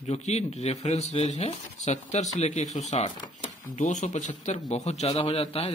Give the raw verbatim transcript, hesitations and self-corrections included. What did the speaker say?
जो कि reference range है सत्तर से लेकर एक सौ साठ। दो सौ पचहत्तर बहुत ज़्यादा हो जाता है।